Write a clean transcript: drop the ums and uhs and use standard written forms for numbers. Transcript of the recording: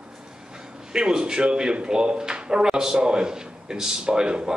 He was chubby and plump. I saw him in spite of my